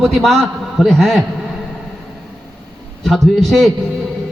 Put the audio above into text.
মা? বলে হ্যাঁ। সাধু এসে।